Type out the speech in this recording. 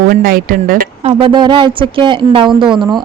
ഉണ്ടായിട്ടുണ്ട്. അപ്പോൾ അത് ഒരാഴ്ചയ്ക്ക് ഉണ്ടാവും തോന്നുന്നു.